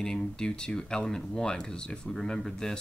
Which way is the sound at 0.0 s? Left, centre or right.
Centre.